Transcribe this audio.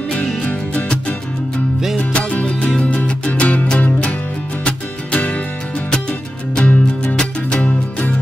Me. They were talking about you.